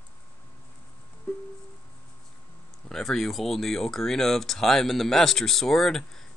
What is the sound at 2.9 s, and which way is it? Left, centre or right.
Speech, centre.